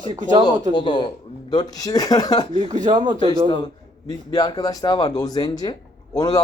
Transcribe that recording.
Kucağıma oturdu. Polo. 4 kişilik Bir kucağıma oturdu oğlum. Bir arkadaş daha vardı, o zenci. Onu da